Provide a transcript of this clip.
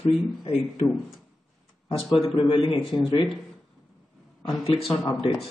382 as per the prevailing exchange rate and clicks on updates.